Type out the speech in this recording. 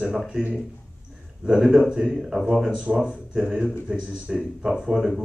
C'est marqué: la liberté, avoir une soif terrible d'exister, parfois le goût.